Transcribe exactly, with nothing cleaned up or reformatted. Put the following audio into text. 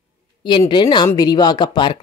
என்று நாம் விரிவாக பார்க்கலாம்.